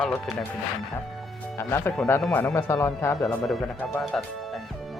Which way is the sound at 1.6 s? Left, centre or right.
Left.